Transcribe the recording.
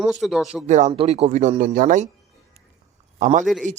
সমস্ত দর্শকদের আন্তরিক অভিনন্দন জানাই। আমাদের এই।